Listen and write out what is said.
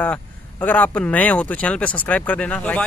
अगर आप नए हो तो चैनल पे सब्सक्राइब कर देना, लाइक।